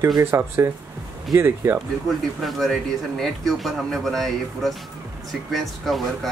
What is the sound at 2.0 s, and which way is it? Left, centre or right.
Speech, centre.